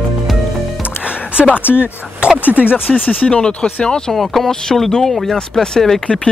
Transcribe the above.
C'est parti, trois petits exercices ici dans notre séance. On commence sur le dos, on vient se placer avec les pieds.